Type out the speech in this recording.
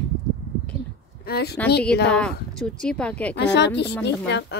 Nanti kita cuci pakai garam, teman-teman.